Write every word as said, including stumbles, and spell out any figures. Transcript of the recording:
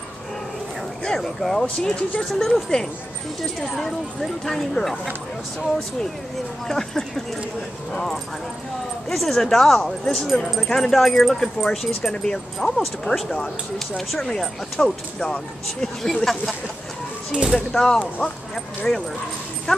There we go. See, she's just a little thing. She's just this little, little tiny girl. So sweet. Oh, honey. This is a doll. If this is the, the kind of dog you're looking for, she's gonna be a, almost a purse dog. She's uh, certainly a, a tote dog. She's really, she's a doll. Oh, yep, very alert. Come.